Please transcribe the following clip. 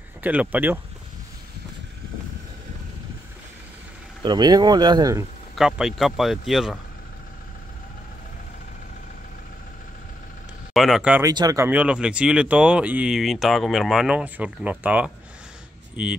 Que lo parió. Pero miren cómo le hacen capa y capa de tierra. Bueno, acá Richard cambió lo flexible todo y estaba con mi hermano, yo no estaba. Y